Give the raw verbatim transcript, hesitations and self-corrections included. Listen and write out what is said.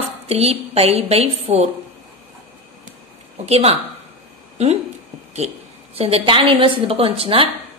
Three pi by four. ஓகேவா? ம் okay. So இந்த tan inverse இந்த பக்கம் வந்துச்சுன்னா.